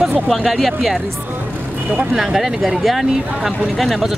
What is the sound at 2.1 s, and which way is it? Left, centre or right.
Speech, centre.